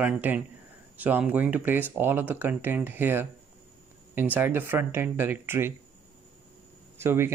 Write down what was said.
Front end. So I'm going to place all of the content here inside the front end directory, so we